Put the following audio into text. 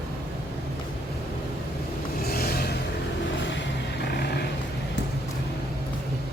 (no speech)